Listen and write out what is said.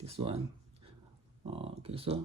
This one. 그래서.